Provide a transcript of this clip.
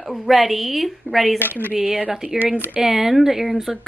Ready, ready as I can be. I got the earrings in. The earrings look